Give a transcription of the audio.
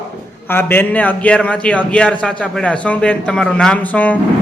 આ બેનને 11માંથી 11 સાચા પડ્યા. શું બેન, તમારું નામ શું?